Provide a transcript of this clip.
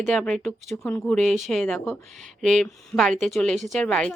আমরা একটু কিছুক্ষণ ঘুরে এসে দেখো বাড়িতে চলে এসেছে। আর বাড়িতে।